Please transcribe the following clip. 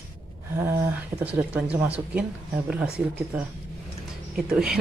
Kita sudah terlanjur masukin, berhasil kita ituin.